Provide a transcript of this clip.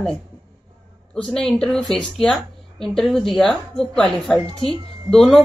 नहीं, उसने interview face किया, इंटरव्यू दिया, वो क्वालिफाइड थी। दोनों।